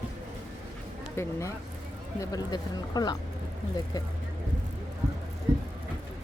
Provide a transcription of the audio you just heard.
പിന്നെ ഇതേപോലെ ഡിഫറെൻറ്റ് കൊള്ളാം ഇതൊക്കെ.